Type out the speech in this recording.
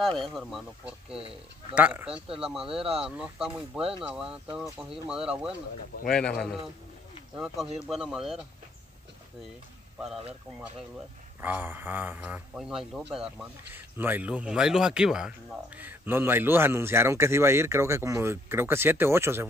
Eso, hermano, porque de repente la madera no está muy buena, ¿va? Tengo que conseguir madera buena. Buena, hermano. Tengo que conseguir buena madera. Sí, para ver cómo arreglo eso. Ajá. Hoy no hay luz, ¿verdad, hermano? No hay luz, no hay luz aquí, va. No. No, no hay luz. Anunciaron que se iba a ir, creo que 7 o 8 se fue.